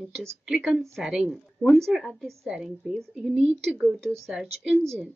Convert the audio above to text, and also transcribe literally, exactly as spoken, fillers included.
Just click on setting. Once you're at this setting page, you need to go to search engine.